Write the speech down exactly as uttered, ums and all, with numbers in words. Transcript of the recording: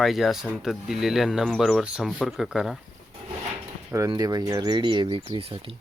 पाहिजे असेल तर दिलेल्या नंबरवर संपर्क करा. रंदे भैया रेडी आहे विक्रीसाठी.